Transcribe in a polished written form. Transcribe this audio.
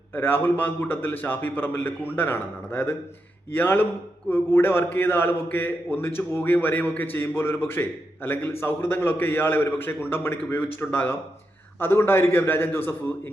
രാഹുൽ മാങ്കൂട്ടത്തിൽ ഷാഫി പറമ്പിലിന്റെ കുണ്ടനാണെന്നാണ്. അതായത് ഇയാളും കൂടെ വർക്ക് ചെയ്ത ആളുമൊക്കെ ഒന്നിച്ചു പോവുകയും വരികയും ഒക്കെ ചെയ്യുമ്പോൾ ഒരുപക്ഷെ, അല്ലെങ്കിൽ സൗഹൃദങ്ങളൊക്കെ ഇയാളെ ഒരുപക്ഷെ കുണ്ടം പണിക്ക് ഉപയോഗിച്ചിട്ടുണ്ടാകാം. അതുകൊണ്ടായിരിക്കാം രാജൻ ജോസഫ്.